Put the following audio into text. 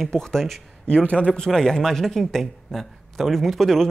Importante. E eu não tenho nada a ver com a Segunda Guerra. Imagina quem tem, né? Então é um livro muito poderoso.